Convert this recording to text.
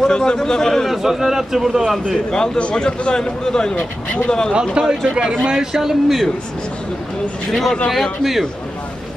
Sözler burada kalıyor. Sözler hepsi burada kaldı. Kaldı. Ocakta da aynı, burada da aynı bak. Burada kaldı. 6 aydır beri maaş alınmıyor. Sigorta yapmıyor.